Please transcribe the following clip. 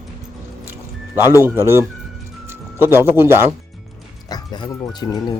ร้านลุงอย่าลืม ก๋วยเตี๋ยวสกุลหยาง อ่ะเดี๋ยวให้คุณโบชิมนิดนึง